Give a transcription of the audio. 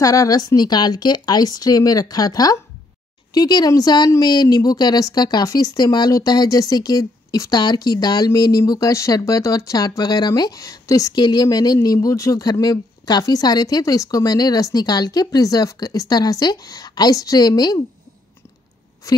सारा रस निकाल के आइस ट्रे में रखा था, क्योंकि रमज़ान में नींबू का रस का काफ़ी इस्तेमाल होता है, जैसे कि इफ़्तार की दाल में नींबू का शरबत और चाट वगैरह में। तो इसके लिए मैंने नींबू जो घर में काफ़ी सारे थे तो इसको मैंने रस निकाल के प्रिजर्व इस तरह से आइस ट्रे में।